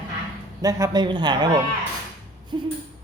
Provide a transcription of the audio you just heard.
ได้ครับไม่มีปัญหาครับผม